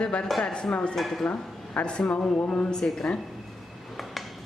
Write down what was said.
வறுத்த அரிசி மாவு சேர்த்துக்கலாம். அரிசி மாவும் ஓமமும் சேர்க்குறேன்.